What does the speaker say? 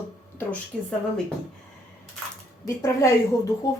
Трошки завеликий. Відправляю його в духовку.